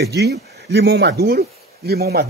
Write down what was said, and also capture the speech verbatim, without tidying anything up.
Verdinho, limão maduro, limão maduro.